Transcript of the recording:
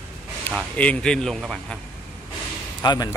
Rồi yên rin luôn các bạn ha. Thôi mình.